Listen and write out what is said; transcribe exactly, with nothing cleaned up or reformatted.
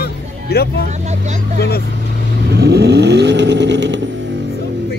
Mira, pa. Con los...